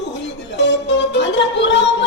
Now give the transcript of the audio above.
ಹೊಲಿಯುವುದಿಲ್ಲ. ಅಂದ್ರೆ ಪೂರ.